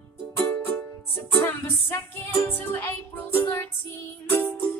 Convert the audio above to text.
September 2nd to April 13th.